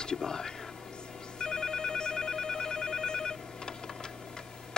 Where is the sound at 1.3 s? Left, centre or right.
Left.